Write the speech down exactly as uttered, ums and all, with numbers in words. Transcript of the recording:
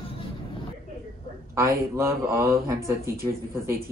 I love all of Hempstead teachers because they teach.